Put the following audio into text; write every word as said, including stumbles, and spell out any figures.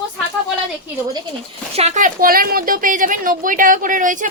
শাখা পলা দেখিয়ে দেবো, দেখে নিন। শাখা পলার মধ্যেও পেয়ে যাবেন, নব্বই টাকা করে রয়েছে।